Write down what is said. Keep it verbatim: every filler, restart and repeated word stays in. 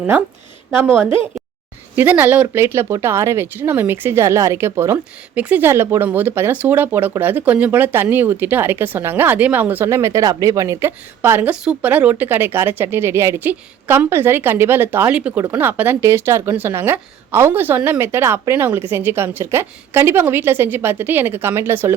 நம்ம வந்து இதை நல்ல ஒரு பிளேட்டில் போட்டு ஆற வச்சுட்டு நம்ம மிக்ஸி ஜாரில் அரைக்க போகிறோம். மிக்ஸி ஜாரில் போடும்போது பார்த்தீங்கன்னா சூடாக போடக்கூடாது, கொஞ்சம் போல் தண்ணி ஊற்றிட்டு அரைக்க சொன்னாங்க. அதே மாதிரி அவங்க சொன்ன மெத்தட் அப்படியே பண்ணியிருக்கேன். பாருங்கள், சூப்பராக ரோட்டு கடை கார சட்னி ரெடி ஆகிடுச்சு. கம்பல்சரி கண்டிப்பாக அதில் தாளிப்பு கொடுக்கணும், அப்போ தான் டேஸ்ட்டாக இருக்கும்னு சொன்னாங்க. அவங்க சொன்ன மெத்தடை அப்படியே நான் உங்களுக்கு செஞ்சு காமிச்சிருக்கேன். கண்டிப்பாக உங்கள் வீட்டில் செஞ்சு பார்த்துட்டு எனக்கு கமெண்ட்டில் சொல்லுங்கள்.